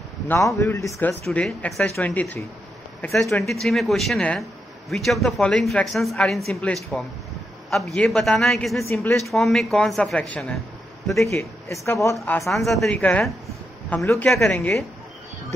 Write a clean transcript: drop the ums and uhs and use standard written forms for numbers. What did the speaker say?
Now we will discuss today exercise 23। Exercise 23 में question है which of the following fractions are in simplest form. अब ये बताना है कि इसमें सिंपलेस्ट फॉर्म में कौन सा फ्रैक्शन है। तो देखिए इसका बहुत आसान सा तरीका है। हम लोग क्या करेंगे,